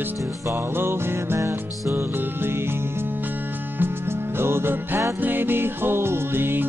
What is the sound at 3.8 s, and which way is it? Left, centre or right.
Music, right.